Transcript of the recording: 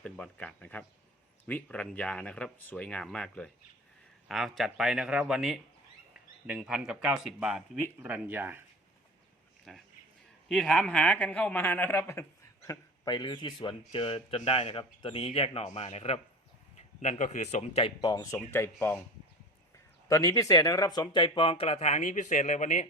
เป็นบอลกัดนะครับ วิรัญญานะครับ สวยงามมากเลย เอาจัดไปนะครับวันนี้ 1,000กับ90 บาท วิรัญญา นะ ที่ถามหากันเข้ามานะครับ ไปลื้อที่สวนเจอจนได้นะครับ ตัวนี้แยกหน่อมานะครับ นั่นก็คือสมใจปองสมใจปอง ตอนนี้พิเศษนะครับ สมใจปองกระถางนี้พิเศษเลยวันนี้